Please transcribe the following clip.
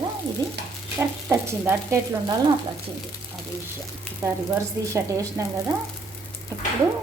ఇది కరెక్ట్ వచ్చింది, అట్ట ఎట్లా ఉండాలో అట్లా వచ్చింది. అది విషయం. ఇట్లా రివర్స్ తీసి అటు వేసినాం కదా, ఇప్పుడు.